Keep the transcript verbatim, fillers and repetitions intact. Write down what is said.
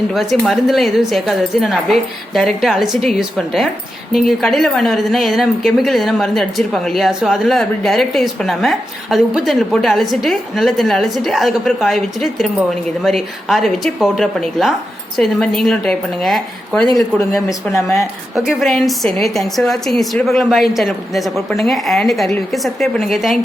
வாசி மருந்தெல்லாம் எதுவும் சேர்க்காத வச்சு நான் அப்படியே டைரெக்டாக அலசிட்டு யூஸ் பண்ணுறேன். நீங்கள் கடையில் வாங்கி வரதுன்னா எதனா கெமிக்கல் எதனா மருந்து அடிச்சிருப்பாங்க இல்லையா? ஸோ அதெல்லாம் அப்படி டைரெக்டாக யூஸ் பண்ணாமல் அது உப்பு தண்ணியில் போட்டு அலசிட்டு, நல்ல தண்ணியில் அலசிட்டு, அதுக்கப்புறம் காய வச்சுட்டு திரும்ப நீங்கள் இந்த மாதிரி ஆற வச்சு பவுடராக பண்ணிக்கலாம். ஸோ இந்த மாதிரி நீங்களும் ட்ரை பண்ணுங்கள். குழந்தைங்களுக்கு கொடுங்க மிஸ் பண்ணாமல். Okay friends, anyway thanks for வாட்சிங். நெக்ஸ்ட் பார்க்கலாம். பாய். சேனல் கொடுத்தா சப்போர்ட் பண்ணுங்கள் அண்ட் கரிலுக்கு சப்ஸ்கிரைப் பண்ணுங்கள். Thank.